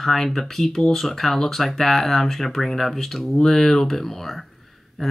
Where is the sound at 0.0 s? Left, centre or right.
Centre.